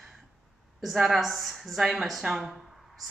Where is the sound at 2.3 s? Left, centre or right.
Centre.